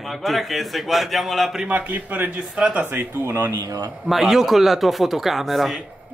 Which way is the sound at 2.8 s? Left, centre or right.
Right.